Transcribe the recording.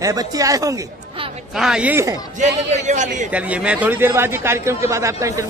बच्चे आए होंगे? हाँ, यही है। चलिए, मैं थोड़ी देर बाद ही कार्यक्रम के बाद आपका इंटरव्यू।